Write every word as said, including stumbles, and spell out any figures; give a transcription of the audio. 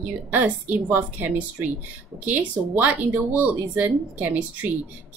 Us involve chemistry. Okay, so what in the world isn't chemistry?